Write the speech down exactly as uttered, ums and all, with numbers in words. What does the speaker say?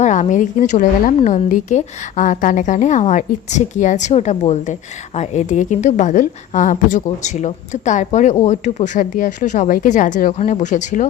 আর আমি এদিকে কিন্তু চলে গেলাম নন্দীকে কানে কানে আমার ইচ্ছে কী আছে ওটা বলতে। আর এদিকে কিন্তু বাদল পুজো করছিল। তো তারপরে ও একটু প্রসাদ দিয়ে আসলো সবাইকে, যা যা ওখানে বসেছিল।